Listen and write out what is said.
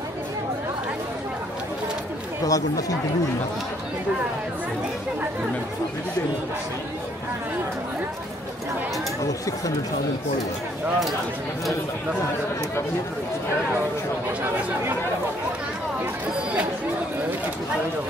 But I got nothing to lose, nothing. Remember, I got 600,000 followers.